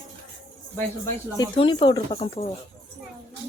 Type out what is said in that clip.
பாய் சொல், பாய் சொல். துணி பவுடர் பக்கம் போ.